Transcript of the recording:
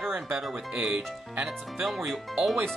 And better with age, and it's a film where you always